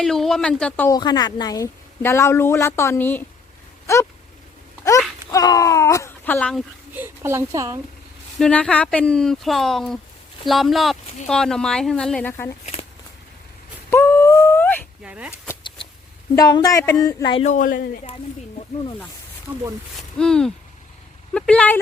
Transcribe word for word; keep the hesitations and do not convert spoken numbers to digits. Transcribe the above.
รู้ว่ามันจะโตขนาดไหน เดี๋ยวเรารู้แล้วตอนนี้ อึ๊บ อึ๊บอ๋อพลัง พลังช้าง ดูนะคะ เป็นคลองล้อมรอบกอหน่อไม้ทั้งนั้นเลยนะคะเนี่ยปุ้ย ใหญ่ไหม ดองได้เป็นหลายโลเลยเนี่ย ยายมันบินหมดนู่นน่ะ ข้างบน อืม ไม่เป็นไร